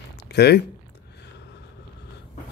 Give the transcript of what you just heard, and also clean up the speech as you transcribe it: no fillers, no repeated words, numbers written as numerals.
Okay?